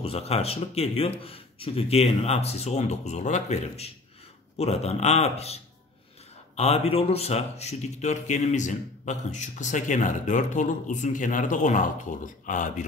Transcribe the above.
19'a karşılık geliyor. Çünkü G'nin apsisi 19 olarak verilmiş. Buradan A1. A1 olursa şu dikdörtgenimizin bakın şu kısa kenarı 4 olur, uzun kenarı da 16 olur A1.